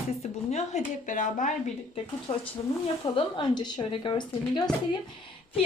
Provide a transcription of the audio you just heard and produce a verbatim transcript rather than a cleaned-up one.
Sesi bulunuyor. Hadi hep beraber birlikte kutu açılımını yapalım. Önce şöyle görselini göstereyim.